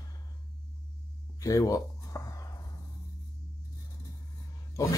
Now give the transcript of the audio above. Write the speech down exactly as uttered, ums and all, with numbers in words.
Okay, well, okay.